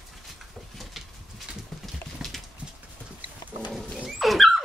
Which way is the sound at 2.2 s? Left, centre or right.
Centre.